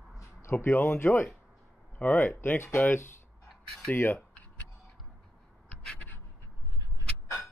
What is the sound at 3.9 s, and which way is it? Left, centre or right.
Speech, left.